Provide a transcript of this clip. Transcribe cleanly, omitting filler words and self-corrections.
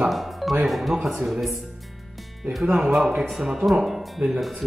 マイホームの活用です。普段はお客様との連絡ツー